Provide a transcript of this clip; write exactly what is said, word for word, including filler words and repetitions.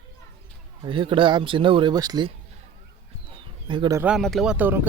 इकडं आमची नवरे बसली. इकडं रानातलं वातावरण.